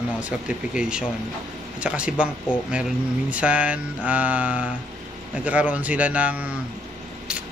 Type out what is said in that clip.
Certification. At saka si bank po, meron minsan nagkakaroon sila ng